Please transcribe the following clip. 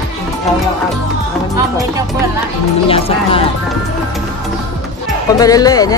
เราเอา เอามือเจ้าเพื่อนละ น้ำยาซักผ้า คนไปเรื่อยๆเนี่ย